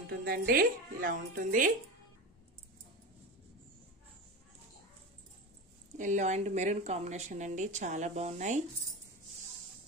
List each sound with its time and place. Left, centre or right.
0.2 s speech: right
5.9 s speech: right